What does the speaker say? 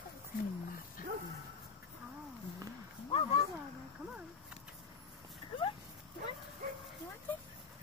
Come on. Come on. You want it?